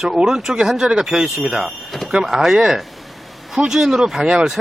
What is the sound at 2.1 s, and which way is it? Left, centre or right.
Speech, centre.